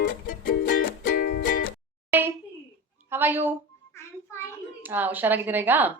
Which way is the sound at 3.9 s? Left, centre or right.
Centre.